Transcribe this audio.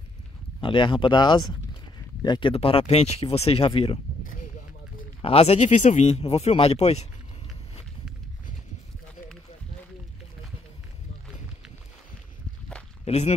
Ali é a rampa da asa. E aqui é do parapente que vocês já viram. A asa é difícil vir, eu vou filmar depois. Eles não